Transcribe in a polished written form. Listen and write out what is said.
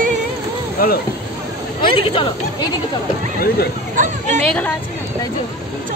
চলো। ওইদিকে চলো, এইদিকে চলো। মেঘলা আছে না, তাই জন্য।